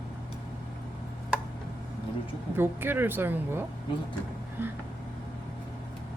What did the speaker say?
물을 조금. 몇 개를 삶은 거야? 6개.